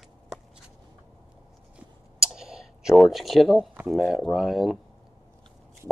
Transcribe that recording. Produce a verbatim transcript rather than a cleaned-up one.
George Kittle, Matt Ryan.